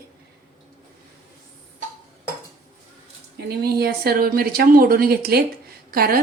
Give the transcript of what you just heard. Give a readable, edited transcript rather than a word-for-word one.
आणि मी या सर्व मिरच्या मोडून घेतलेत, कारण.